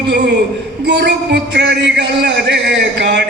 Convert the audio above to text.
ಗುರುಪುತ್ರರಿಗಲ್ಲದೆ ಕಾಣಿ.